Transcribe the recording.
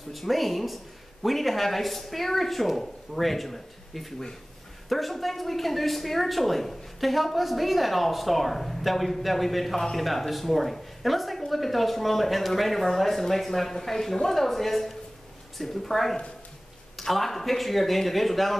Which means we need to have a spiritual regiment, if you will. There's some things we can do spiritually to help us be that all-star that we've been talking about this morning. And let's take a look at those for a moment in the remainder of our lesson and make some application. And one of those is simply pray. I like the picture here of the individual down on